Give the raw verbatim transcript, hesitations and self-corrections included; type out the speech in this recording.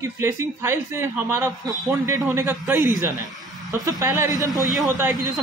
कि flashing file से हमारा फ़ोन डेड होने का कई रीज़न है। सबसे पहला रीज़न तो ये होता है कि जैसे।